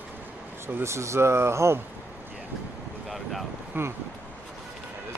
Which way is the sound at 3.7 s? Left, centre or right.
Right.